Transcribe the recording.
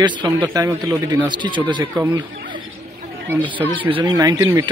From the time of the Lodi dynasty, 1451 1526, measuring 19 meter.